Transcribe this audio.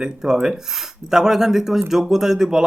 দেখতে পাবে। তারপর এখানে দেখতে পাচ্ছি যোগ্যতা যদি বলা।